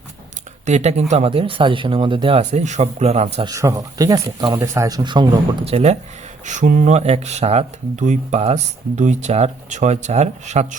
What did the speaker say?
তো এটা কিন্তু আমাদের সাজেশনের মধ্যে দেওয়া আছে সবগুলোর আনসার সহ, ঠিক আছে? তো আমাদের সাজেশন সংগ্রহ করতে চাইলে 01725246470।